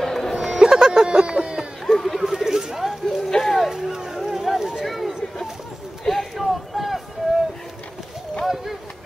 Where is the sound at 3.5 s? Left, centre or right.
Centre.